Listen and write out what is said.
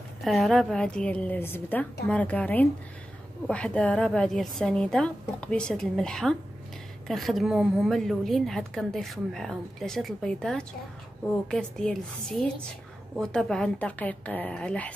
رابعه ديال الزبدة مارغرين، واحد رابعه ديال السنيده وقبيصه الملحة. كنخدموهم هما الأولين، عاد كنضيفهم معاهم 3 البيضات وكاس ديال الزيت، وطبعا دقيق على.